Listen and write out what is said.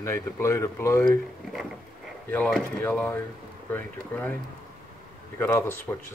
You need the blue to blue, yellow to yellow, green to green. You've got other switches.